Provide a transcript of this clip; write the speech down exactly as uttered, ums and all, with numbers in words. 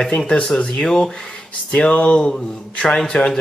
I think this is you still trying to understand.